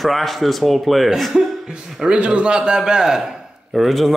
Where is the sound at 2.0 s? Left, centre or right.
Right; by 3.3 s centre.